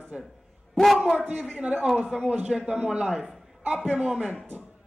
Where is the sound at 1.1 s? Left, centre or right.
Right.